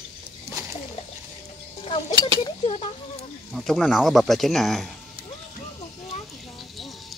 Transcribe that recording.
Không biết có chín chưa ta? Chúng nó nổ cái bụp là chín à.